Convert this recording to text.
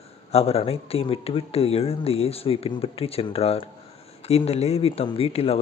அவர் அனைத்தையும் விட்டுவிட்டு எழுந்து இயேசுவை பின்பற்றி சென்றார். இந்த லேவி தம் வீட்டில்.